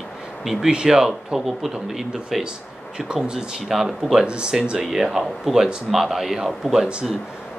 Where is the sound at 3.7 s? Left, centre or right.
Centre.